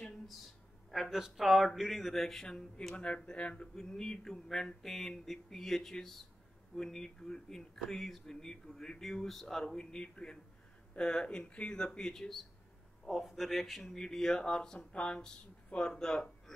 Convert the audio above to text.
At the start, during the reaction, even at the end, we need to maintain the pHs. We need to increase, we need to reduce, or we need to increase the pHs of the reaction media, or sometimes for the